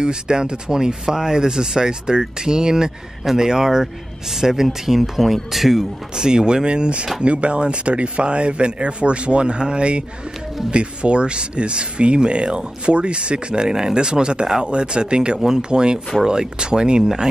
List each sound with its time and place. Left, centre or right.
0.0 s speech: right; by 5.9 s centre
6.1 s speech: right